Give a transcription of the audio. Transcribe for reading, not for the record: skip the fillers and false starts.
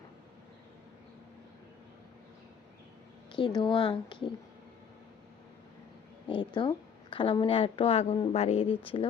কি ধোঁয়া কি! এই তো খালামণি আরেকটু আগুন বাড়িয়ে দিচ্ছিল।